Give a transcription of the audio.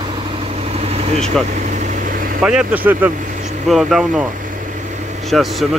Видишь как. Понятно, что это было давно. Сейчас все, но